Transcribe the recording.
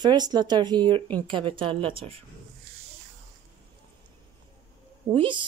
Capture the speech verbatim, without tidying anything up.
First letter here in capital letter. We.